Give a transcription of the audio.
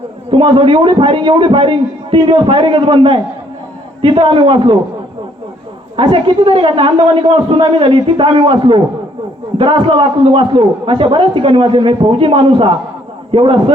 तुम्हाला सोड एवढी फायरिंग, एवढी फायरिंग, 3 दिवस फायरिंगच बंद नाही, तिथं आम्ही वाचलो. अशा कितीतरी घटना. अंदमान निकोबार सुनामी झाली, तिथं आम्ही वाचलो. द्रासला वाचलो. अशा बऱ्याच ठिकाणी वाचले. म्हणजे फौजी माणूस हा एवढा.